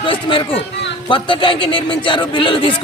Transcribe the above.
Request మేరకు కొత్త tank నిర్మించారు, బిల్లులు తీసుకు.